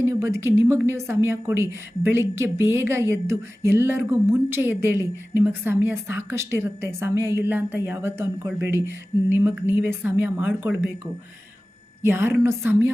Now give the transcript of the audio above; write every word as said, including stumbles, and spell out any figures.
ನೀವು ಬದುಕಿ, ನಿಮಗೆ ನೀವು ಸಮಯ ಕೊಡಿ. ಬೆಳಿಗ್ಗೆ ಬೇಗ ಎದ್ದು ಎಲ್ಲರಿಗೂ ಮುಂಚೆ ಎದ್ದೇಳಿ. ನಿಮಗೆ ಸಮಯ ಸಾಕಷ್ಟಿರುತ್ತೆ. ಸಮಯ ಇಲ್ಲ ಅಂತ ಯಾವತ್ತೂ ಅಂದ್ಕೊಳ್ಬೇಡಿ. ನಿಮಗೆ ನೀವೇ ಸಮಯ ಮಾಡ್ಕೊಳ್ಬೇಕು. ಯಾರನ್ನೂ ಸಮಯ.